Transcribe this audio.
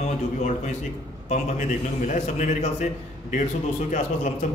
जो भी alt coins एक पंप हमें देखने को मिला है, सबने मेरे ख्याल से 150-200 के आसपास लमसम।